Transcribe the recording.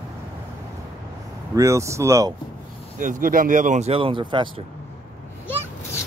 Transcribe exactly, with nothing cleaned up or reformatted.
Real slow. Let's go down the other ones. The other ones are faster. Yeah.